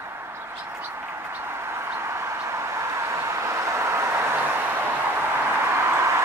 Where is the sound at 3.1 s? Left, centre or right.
Right.